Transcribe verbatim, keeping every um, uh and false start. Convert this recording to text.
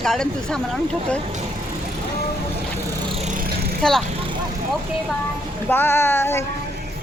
Garden तू सामान आणून ठेवतोय. चला. Okay, bye. Bye.